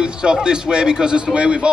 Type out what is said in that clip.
Stuff this way because it's the way we've